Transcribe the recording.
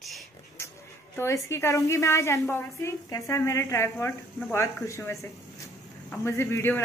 तो इसकी करूँगी मैं आज अनबॉक्सिंग। कैसा है मेरा ट्राइपॉड, मैं बहुत खुश हूँ वैसे। अब मुझे वीडियो।